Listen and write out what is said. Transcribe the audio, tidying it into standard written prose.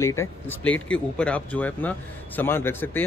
Plate है, इस plate के ऊपर आप जो है अपना सामान रख सकते हैं।